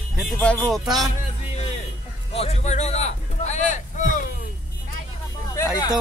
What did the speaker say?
A gente vai voltar. Ó, o tio vai jogar. Aê! Aí.